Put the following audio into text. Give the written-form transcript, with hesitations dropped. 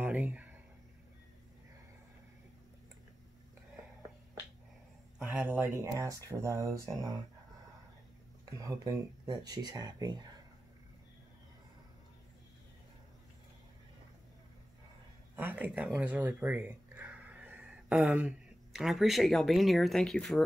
I had a lady ask for those, and I'm hoping that she's happy. I think that one is really pretty. I appreciate y'all being here. Thank you for